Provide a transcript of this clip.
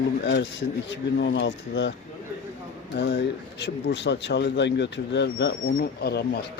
Oğlum Ersin 2016'da Bursa Çalı'dan götürdüler ve onu aramak.